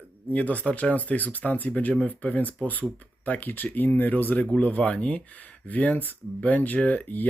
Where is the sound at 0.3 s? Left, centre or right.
Left.